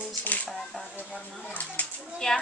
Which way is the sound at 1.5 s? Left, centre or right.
Left.